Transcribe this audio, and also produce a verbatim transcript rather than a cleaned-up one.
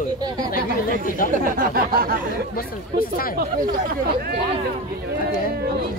Like, we low-key dominate. What's the, what's the time?